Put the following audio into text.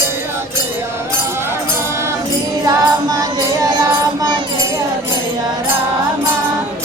Srirama Jaya Rama Jaya Jaya Rama.